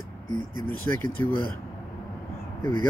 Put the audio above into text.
Give me a second to, here we go.